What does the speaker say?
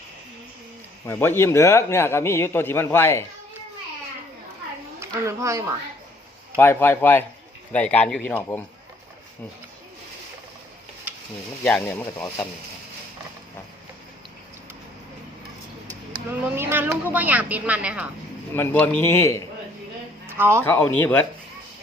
ไม่บ่อิ่มเด้อเนื้อก็มีอยู่ตัวที่มันพลอย อันนั้นพ่ออยู่บ่ พลอยพลอยพลอยได้การอยู่พี่น้องผม นี่มันอย่างเนี่ยมันก็ต้องเอาซ้ำนี่ มันบ่มีมันลุงคือบ่อย่างติดมันเลยค่ะ มันบ่มี อ๋อ เขาเอาหนีเบิด